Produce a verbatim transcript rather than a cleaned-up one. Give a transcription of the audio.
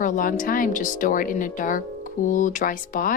For a long time, just store it in a dark, cool, dry spot.